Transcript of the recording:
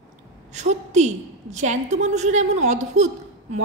সত্যি জ্যান্ত মানুষের এমন অদ্ভুত।